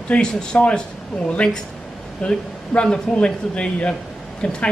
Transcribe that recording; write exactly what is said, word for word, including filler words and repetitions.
Decent size or length to run the full length of the uh, container.